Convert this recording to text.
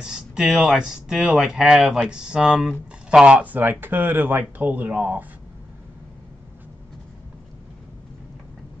I still like have like some thoughts that I could have like pulled it off.